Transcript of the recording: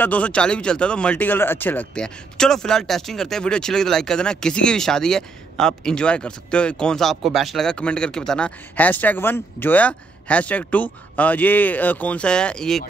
240 भी चलता है, तो मल्टी कलर अच्छे लगते हैं। चलो फिलहाल टेस्टिंग करते हैं। वीडियो अच्छी लगी तो लाइक कर देना। किसी की भी शादी है आप इंजॉय कर सकते हो। कौन सा आपको बेस्ट लगा कमेंट करके बताना। #1 जोया, #2 ये कौन सा है, ये।